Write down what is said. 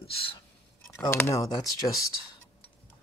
Oh no, that's just...